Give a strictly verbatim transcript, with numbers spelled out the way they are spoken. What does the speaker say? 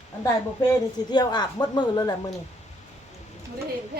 อันใดบุฟเฟ่นี่สิเที่ยวอาบหมดมือเลยแหละมื้อนี้ บ่ได้เห็น.